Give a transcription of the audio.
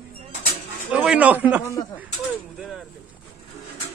ओइ न।